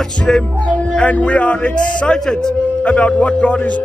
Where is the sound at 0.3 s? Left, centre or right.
Centre.